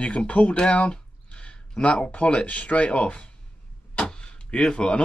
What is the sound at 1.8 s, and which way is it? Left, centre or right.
Speech, left.